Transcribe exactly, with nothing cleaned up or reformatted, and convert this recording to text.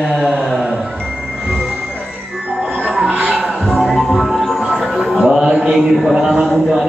Okey, ini pengalaman untuk.